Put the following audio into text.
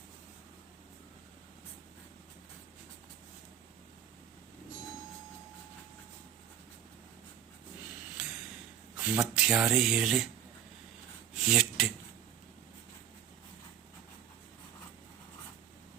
56 7 8.